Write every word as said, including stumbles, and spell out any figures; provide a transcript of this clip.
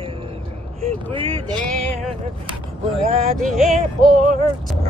We're there. We're at the airport.